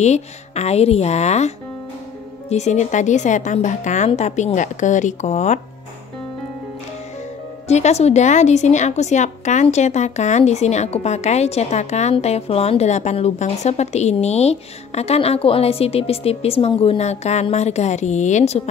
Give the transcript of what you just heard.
Air ya. Di sini tadi saya tambahkan tapi nggak ke record. Jika sudah, di sini aku siapkan cetakan. Di sini aku pakai cetakan teflon 8 lubang seperti ini. Akan aku olesi tipis-tipis menggunakan margarin.